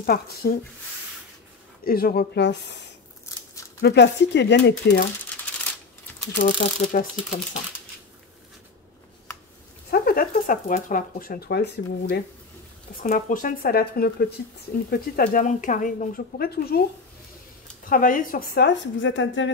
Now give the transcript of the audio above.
Partie. Et je replace. Le plastique est bien épais, hein. Je replace le plastique comme ça. Ça, peut-être que ça pourrait être la prochaine toile, si vous voulez. Parce que ma prochaine, ça va être une petite à diamant carré. Donc, je pourrais toujours travailler sur ça si vous êtes intéressé.